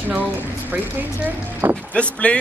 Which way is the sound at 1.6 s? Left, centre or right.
Right.